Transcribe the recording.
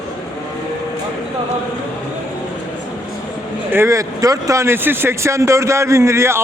Evet, 4 tanesi 84'er bin liraya.